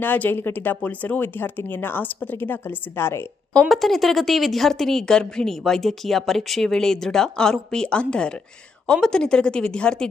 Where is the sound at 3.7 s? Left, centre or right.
Centre.